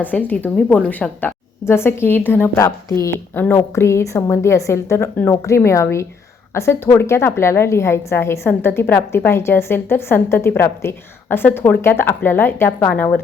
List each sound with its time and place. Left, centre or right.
0.0 s speech: left
1.6 s a woman's voice: left
2.6 s a woman's voice: left
5.3 s a woman's voice: left